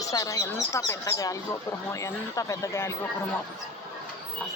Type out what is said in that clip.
చూసారా ఎంత పెద్ద గాలిగోపురమో, ఎంత పెద్ద గాలిగోపురమో.